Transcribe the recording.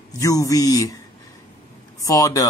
UV for the